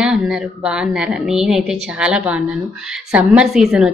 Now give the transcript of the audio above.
ఉన్నారు? బాగున్నారా? నేనైతే చాలా బాగున్నాను. Summer season.